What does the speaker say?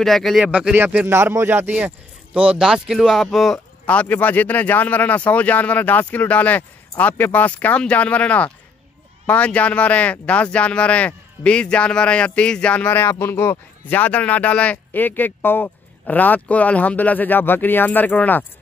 के लिए बकरियां फिर नरम हो जाती हैं। तो 10 किलो आपके पास जितने जानवर हैं ना, 100 जानवर हैं, 10 किलो डालें। आपके पास कम जानवर है ना, 5 जानवर हैं, 10 जानवर हैं, 20 जानवर हैं या 30 जानवर हैं, आप उनको ज़्यादा ना डालें। एक एक पाव रात को अल्हम्दुलिल्लाह से जब बकरियां अंदर करो ना।